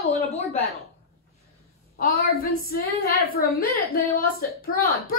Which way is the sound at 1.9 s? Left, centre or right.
Left.